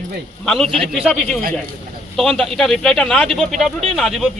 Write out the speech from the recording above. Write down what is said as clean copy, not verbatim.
মানুষ যদি পিছাপিছি হয়ে যায়, তখন এটা রিপ্লাইটা না দিব পিডাব্লিউডি, না দিব।